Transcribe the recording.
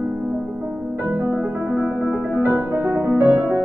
(no speech)